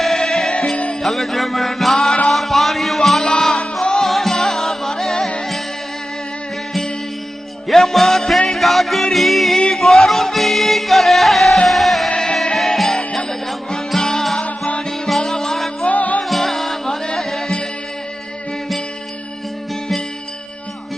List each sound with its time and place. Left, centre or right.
0.0 s music: centre
1.0 s mantra: centre
2.3 s music: centre
3.2 s music: left
4.0 s music: centre
7.7 s music: centre
12.1 s music: left
12.5 s music: centre
15.8 s music: left
16.2 s music: centre